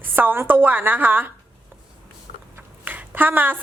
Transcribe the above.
2 ตัวนะคะ ถ้ามา